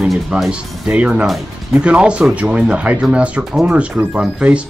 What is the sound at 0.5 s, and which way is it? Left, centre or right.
Speech, centre.